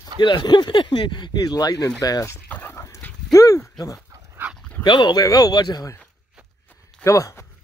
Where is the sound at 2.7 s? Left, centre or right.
Left.